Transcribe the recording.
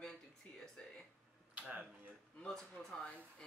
Been through TSA. I haven't yet. Multiple times.